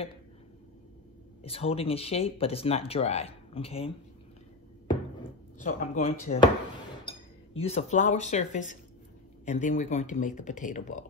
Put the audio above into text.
It's holding its shape, but it's not dry, okay? So I'm going to use a flour surface, and then we're going to make the potato ball.